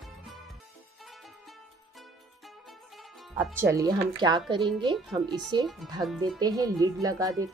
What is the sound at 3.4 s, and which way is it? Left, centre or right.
Speech, centre.